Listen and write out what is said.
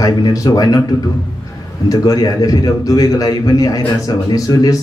5 minutes, why not to do? अन्त गरिहाल्यो। फेरि अब दुबईको लागि पनि आइरहेछ भने सो let's.